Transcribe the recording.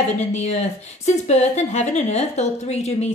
Heaven and the earth. Since birth and heaven and earth all three do meet.